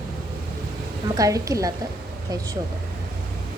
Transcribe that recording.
നമുക്ക് അഴുക്കില്ലാത്ത കഴിച്ചു നോക്കാം.